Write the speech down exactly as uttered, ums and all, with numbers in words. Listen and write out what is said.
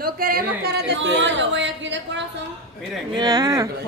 No queremos caras de No, yo voy aquí de corazón. Miren, miren, miren.